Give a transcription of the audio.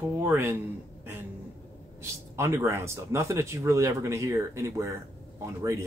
And just underground stuff. Nothing that you're really ever going to hear anywhere on the radio.